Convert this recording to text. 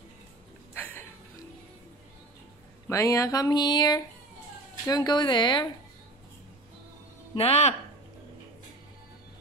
Maya, come here. Don't go there. Nak.